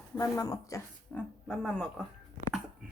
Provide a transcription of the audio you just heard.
맘마 먹자. 응, 맘마 먹어.